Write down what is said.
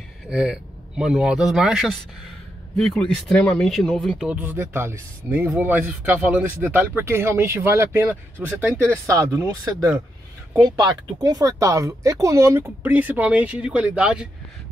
Manual das marchas. Veículo extremamente novo em todos os detalhes. Nem vou mais ficar falando esse detalhe porque realmente vale a pena. Se você está interessado num sedã compacto, confortável, econômico, principalmente, e de qualidade,